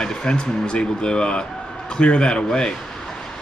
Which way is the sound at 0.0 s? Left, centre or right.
Left.